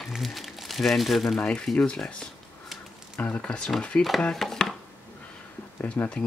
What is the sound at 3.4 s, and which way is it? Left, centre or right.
Speech, centre.